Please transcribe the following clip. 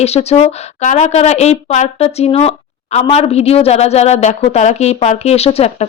এসেছো? কারা কারা এই পার্কটা চিনো? আমার ভিডিও যারা যারা দেখো তারা কি এই পার্কে এসেছো? একটা।